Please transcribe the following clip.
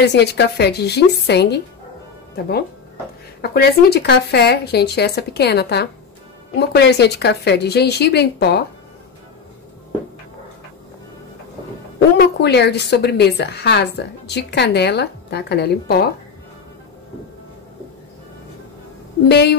Colherzinha de café de ginseng, tá bom? A colherzinha de café, gente, é essa pequena, tá? Uma colherzinha de café de gengibre em pó. Uma colher de sobremesa rasa de canela, tá? Canela em pó. Meio